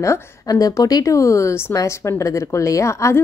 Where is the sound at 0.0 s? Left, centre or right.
Left.